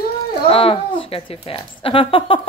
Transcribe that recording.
Oh, she got too fast.